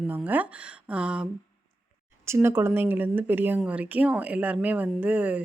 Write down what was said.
இருந்தாங்க. சின்ன குழந்தைங்கலேருந்து பெரியவங்க வரைக்கும் எல்லாருமே வந்து.